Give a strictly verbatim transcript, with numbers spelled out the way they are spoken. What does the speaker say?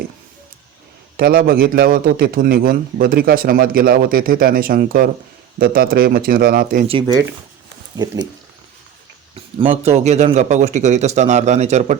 त्याला बघितल्यावर तो तेथून निघून बद्रिकाश्रमात गेला व तेथे त्याने शंकर, दत्तात्रेय, मच्छिंद्रनाथ यांची भेट घेतली. मग चौघेजण गप्पागोष्टी करीत असता नारदाने चरपट.